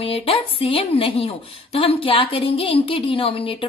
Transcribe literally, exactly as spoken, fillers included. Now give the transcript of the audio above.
Same नहीं हो। तो हम क्या करेंगे, इनके डिनोमिनेटर।